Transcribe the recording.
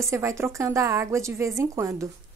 Você vai trocando a água de vez em quando.